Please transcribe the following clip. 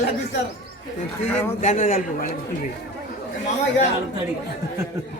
దాంట్లో కలుపు వాళ్ళకి.